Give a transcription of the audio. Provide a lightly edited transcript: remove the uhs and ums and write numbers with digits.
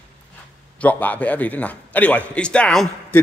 Dropped that a bit heavy, didn't I? Anyway, it's down. Did